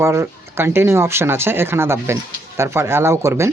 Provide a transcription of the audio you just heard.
পর continue option আছে, এখানে দাববেন, তারপর অ্যালাউ করবেন।